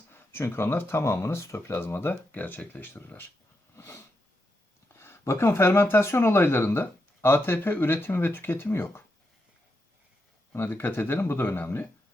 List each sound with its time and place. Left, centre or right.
0.1 s speech: left
4.9 s speech: left
10.5 s speech: left